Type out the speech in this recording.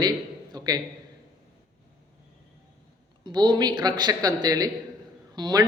Okay, ಭೂಮಿ ರಕ್ಷಕ್ ಅಂತೇಳಿ. ಮಣ್ಣು.